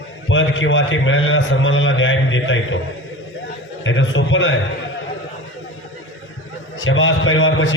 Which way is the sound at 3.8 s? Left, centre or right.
Left.